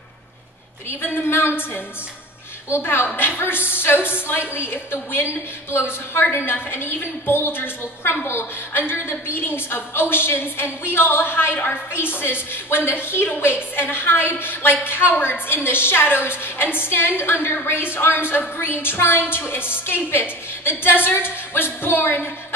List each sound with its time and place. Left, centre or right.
0.8 s a woman's voice: left
2.8 s a woman's voice: left